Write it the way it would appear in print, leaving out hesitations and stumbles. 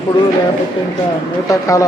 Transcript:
ఇప్పుడు లేకపోతే ఇంకా మిగతా కాలాలు.